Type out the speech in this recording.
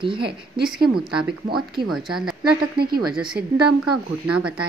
दी है, जिसके मुताबिक मौत की वजह लटकने की वजह से दम का घुटना बताया।